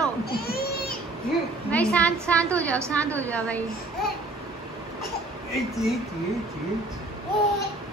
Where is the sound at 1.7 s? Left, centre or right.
Centre.